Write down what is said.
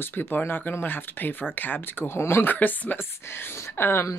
People are not going to want to have to pay for a cab to go home on Christmas.